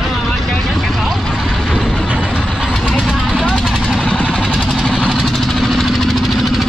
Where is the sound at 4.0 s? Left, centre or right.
Centre.